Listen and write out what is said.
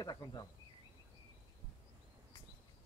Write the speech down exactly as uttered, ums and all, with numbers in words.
Taką dam.